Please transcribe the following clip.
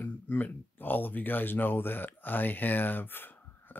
All of you guys know that I have